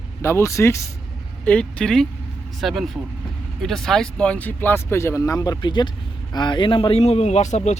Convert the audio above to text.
668374। এটা সাইজ 9 ইঞ্চি প্লাস পেয়ে যাবেন, নাম্বার প্রিকেট। এই নাম্বার ইমো এবং হোয়াটসঅ্যাপ রয়েছে।